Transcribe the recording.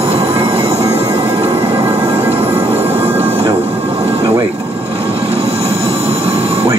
No, wait. Wait.